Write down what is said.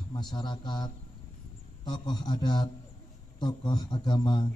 Masyarakat, tokoh adat, tokoh agama.